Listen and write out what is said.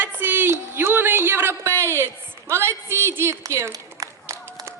Юний європеєць. Молодці, дітки!